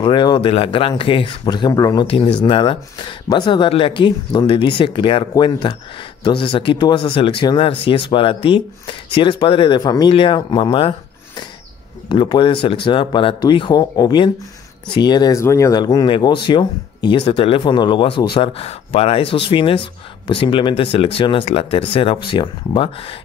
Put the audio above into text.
Correo de la Gran G, por ejemplo, no tienes nada, vas a darle aquí donde dice crear cuenta. Entonces aquí tú vas a seleccionar si es para ti, si eres padre de familia, mamá, lo puedes seleccionar para tu hijo, o bien si eres dueño de algún negocio y este teléfono lo vas a usar para esos fines, pues simplemente seleccionas la tercera opción, ¿va?